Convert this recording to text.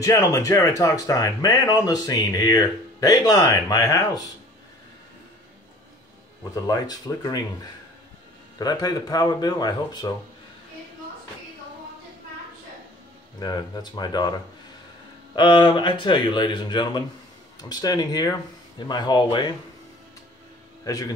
Gentlemen, Jerry Tockstein, man on the scene here. Dateline, my house. With the lights flickering. Did I pay the power bill? I hope so. It must be the haunted mansion. No, that's my daughter. I tell you, ladies and gentlemen, I'm standing here in my hallway. As you can